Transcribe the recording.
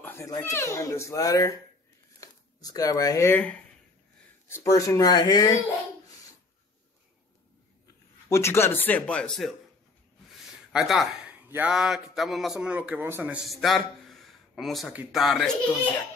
They like to climb this ladder. This guy right here. This person right here. What you got to say about yourself? Ahí está. Ya quitamos más o menos lo que vamos a necesitar. Vamos a quitar estos de.